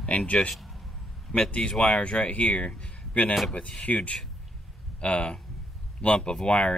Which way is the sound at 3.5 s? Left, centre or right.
Left.